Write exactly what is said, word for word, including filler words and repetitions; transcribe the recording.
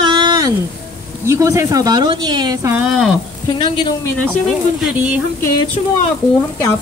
이곳에서 마로니에에서 백남기 농민을 시민분들이 함께 추모하고 함께.